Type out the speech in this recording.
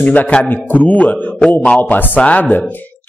A carne crua ou mal passada,